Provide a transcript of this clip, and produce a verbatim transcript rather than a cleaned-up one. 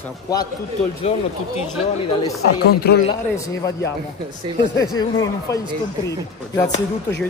Sono qua tutto il giorno, tutti i giorni, dalle sei a controllare se evadiamo, se, se uno non fa gli scontrini. Grazie di tutto, ci vediamo.